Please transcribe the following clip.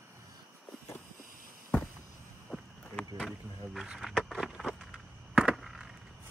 AJ, you can have this one.